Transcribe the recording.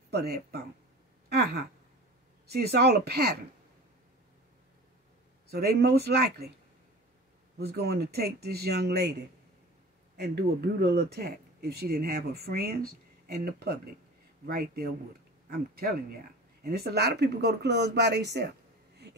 For that phone. Uh-huh. See, it's all a pattern. So they most likely was going to take this young lady and do a brutal attack if she didn't have her friends and the public right there with her. I'm telling y'all. And it's a lot of people go to clubs by themselves.